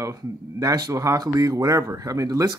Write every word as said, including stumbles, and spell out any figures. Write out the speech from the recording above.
National Hockey League, whatever. I mean, the list